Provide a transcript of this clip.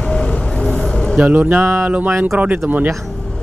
Jalurnya lumayan crowded teman ya.